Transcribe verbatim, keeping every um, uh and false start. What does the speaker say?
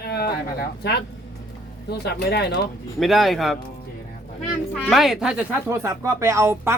ตายมาแล้ว ชาร์จโทรศัพท์ไม่ได้เนาะ ไม่ได้ครับ โอเคนะครับ ห้ามใช้ ไม่ถ้าจะชาร์จโทรศัพท์ก็ไปเอาปลั๊ก